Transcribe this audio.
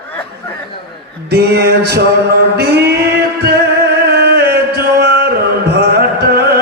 দিয়েছ নদীতে জোয়ার ভাটা।